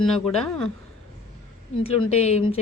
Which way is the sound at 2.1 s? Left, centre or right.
Centre.